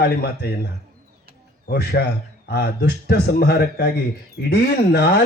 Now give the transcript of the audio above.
ಕಾಳಿ ಮಾತೆಯನ್ನ. ಬಹುಶಃ ಆ ದುಷ್ಟ ಸಂಹಾರಕ್ಕಾಗಿ ಇಡೀ.